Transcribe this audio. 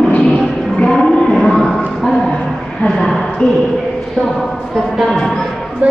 गाड़ी क्रमांक 15127।